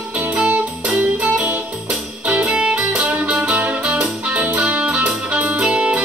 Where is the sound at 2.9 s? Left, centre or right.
Right.